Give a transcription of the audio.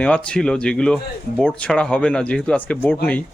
নেওয়ার ছিল, যেগুলো বোট ছাড়া হবে না, যেহেতু আজকে বোট নেই।